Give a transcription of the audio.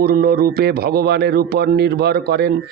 পূর্ণরূপে ভগবানের উপর নির্ভর করেন।